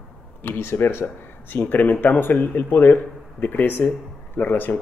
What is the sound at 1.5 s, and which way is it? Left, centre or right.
Speech, left.